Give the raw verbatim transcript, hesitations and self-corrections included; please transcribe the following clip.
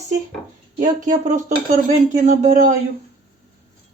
Як я просто в торбинки набираю.